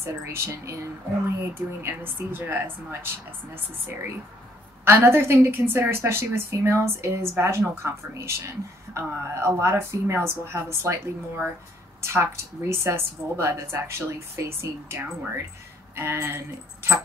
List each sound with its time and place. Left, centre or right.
0.0 s a woman's voice: right
4.8 s a woman's voice: right
12.0 s a woman's voice: right